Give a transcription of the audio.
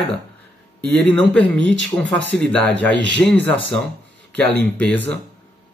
E ele não permite com facilidade a higienização, que é a limpeza.